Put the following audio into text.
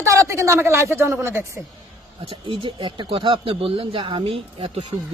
তারাতে কিন্তু আমাকে লাইফে জনগণে দেখছে। আচ্ছা, এই যে একটা কথা আপনি বললেন যে আমি এত সুখ।